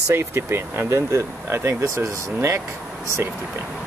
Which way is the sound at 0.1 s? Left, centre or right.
Right.